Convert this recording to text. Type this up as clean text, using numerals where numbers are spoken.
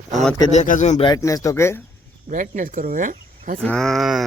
આમાં કે દેખાશે બ્રાઇટનેસ તો કે. બ્રાઇટનેસ કરો હે. હા.